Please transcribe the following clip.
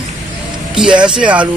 कि ऐसे आलू।